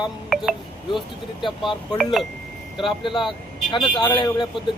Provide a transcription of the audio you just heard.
काम जर व्यवस्थितरित्या पार पडलं तर आपल्याला छानच आगळ्या वेगळ्या पद्धती.